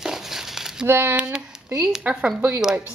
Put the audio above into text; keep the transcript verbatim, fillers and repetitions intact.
Then these are from Boogie Wipes.